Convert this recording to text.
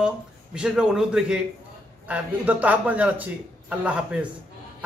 বিশেষভাবে অনুরোধ রেখে উদাত্ত আহ্বান জানাচ্ছি। আল্লাহ হাফেজ।